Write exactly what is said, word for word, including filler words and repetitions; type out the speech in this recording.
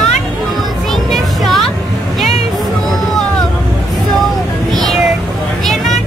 Not closing the shop. They're so so weird. They're not.